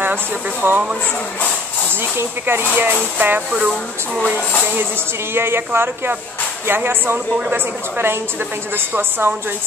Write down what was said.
A sua performance, de quem ficaria em pé por último e de quem resistiria. E é claro que a reação do público é sempre diferente, depende da situação, de onde.